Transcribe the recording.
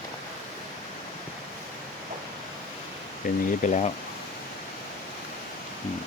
เป็นอย่างนี้ไปแล้ว